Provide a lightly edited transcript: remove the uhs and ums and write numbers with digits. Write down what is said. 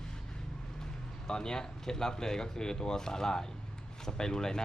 ตอนนี้เคล็ดลับเลยก็คือตัวสาหร่ายสไปรูไลนา